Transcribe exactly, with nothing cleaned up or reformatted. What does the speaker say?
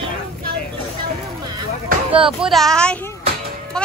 เกิดผู้ใด